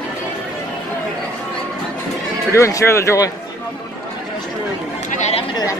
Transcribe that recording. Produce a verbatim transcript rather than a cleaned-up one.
We're doing Share the Joy. I got it. I'm gonna do it.